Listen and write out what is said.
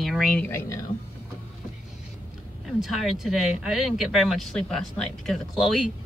And rainy right now. I'm tired today. I didn't get very much sleep last night because of Chloe.